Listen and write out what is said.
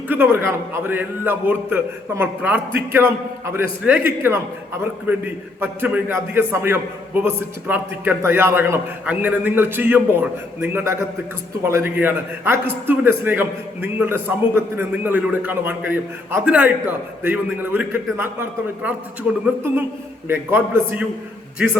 നിൽക്കുന്നവർ കാണും. അവരെ എല്ലാം ഓർത്ത് നമ്മൾ പ്രാർത്ഥിക്കണം, അവരെ സ്നേഹിക്കണം. അവർക്ക് വേണ്ടി പറ്റുമെങ്കിൽ അധിക സമയം ഉപവസിച്ച് പ്രാർത്ഥിക്കാൻ തയ്യാറാകണം. അങ്ങനെ നിങ്ങൾ ചെയ്യുമ്പോൾ നിങ്ങളുടെ അകത്ത് ക്രിസ്തു വളരുകയാണ്. ആ ക്രിസ്തുവിന്റെ സ്നേഹം നിങ്ങളുടെ സമൂഹത്തിന് നിങ്ങളിലൂടെ കാണുവാൻ കഴിയും. അതിനായിട്ട് ദൈവം നിങ്ങളെ ഒരുക്കട്ടെ എന്ന് ആത്മാർത്ഥമായി പ്രാർത്ഥിച്ചുകൊണ്ട് നിർത്തുന്നു. May God bless you. Jesus.